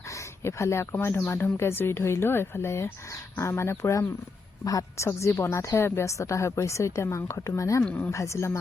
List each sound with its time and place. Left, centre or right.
0.4 s a woman's voice: left
4.6 s a woman's voice: left
5.0 s a woman's voice: left
7.9 s a woman's voice: left
8.1 s a woman's voice: left